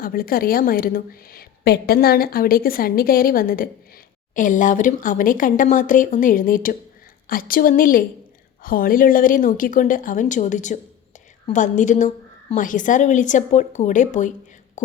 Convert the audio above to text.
അവൾക്കറിയാമായിരുന്നു. പെട്ടെന്നാണ് അവിടേക്ക് സണ്ണി കയറി വന്നത്. എല്ലാവരും അവനെ കണ്ട മാത്രമേ ഒന്ന് എഴുന്നേറ്റു. അച്ചു വന്നില്ലേ? ഹാളിലുള്ളവരെ നോക്കിക്കൊണ്ട് അവൻ ചോദിച്ചു. വന്നിരുന്നു. മഹിസാർ വിളിച്ചപ്പോൾ കൂടെ പോയി.